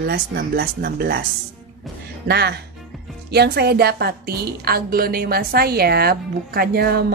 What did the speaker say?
16, 16. Nah, yang saya dapati aglonema saya bukannya